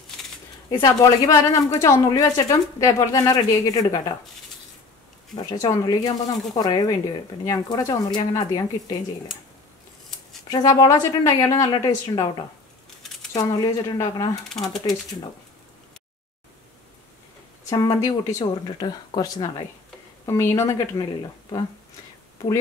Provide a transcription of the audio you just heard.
ഈ സബോളയ്ക്ക് പകരം നമുക്ക് ചുവന്നുള്ളി വെച്ചിട്ടും ഇതേപോലെ തന്നെ റെഡിയാക്കിയിട്ട് എടുക്കാം കേട്ടോ. പക്ഷേ ചുവന്നുള്ളിക്ക് ആകുമ്പോൾ നമുക്ക് കുറേ വേണ്ടി വരും. പിന്നെ ഞങ്ങൾക്കിവിടെ ചുവന്നുള്ളി അങ്ങനെ അധികം കിട്ടുകയും ചെയ്യില്ല. പക്ഷേ സബോള വെച്ചിട്ടുണ്ടാക്കിയാലും നല്ല ടേസ്റ്റ് ഉണ്ടാവും കേട്ടോ. ചുവന്നുള്ളി വെച്ചിട്ടുണ്ടാക്കണ അങ്ങനത്തെ ടേസ്റ്റ് ഉണ്ടാവും. ചമ്മന്തി കൂട്ടി ചോറിട്ടിട്ട് കുറച്ച് നാളായി. ഇപ്പം മീനൊന്നും കിട്ടണില്ലല്ലോ. അപ്പം പുളി.